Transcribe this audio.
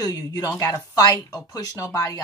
You don't got to fight or push nobody.